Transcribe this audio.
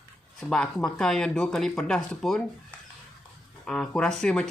Sebab aku makan yang dua kali pedas tu pun, aku rasa macam